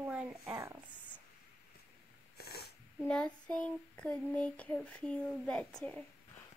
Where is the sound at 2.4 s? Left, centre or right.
Left.